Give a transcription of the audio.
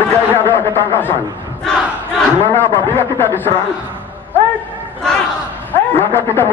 Ini adalah ketangkasan, di mana apabila kita diserang, maka kita.